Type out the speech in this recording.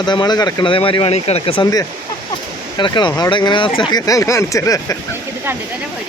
അതമാള് കിടക്കണ അതേമാതിരി വേണമെങ്കിൽ കിടക്ക. സന്ധ്യ കിടക്കണോ അവിടെ? എങ്ങനെ ഞാൻ കാണിച്ചത്. എനിക്കിത് കണ്ടിട്ട് തന്നെ പേടി.